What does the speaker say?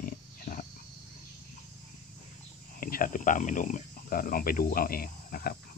นี่นะครับ เห็นชัดหรือเปล่าไม่รู้ก็ลองไปดูเอาเองนะครับ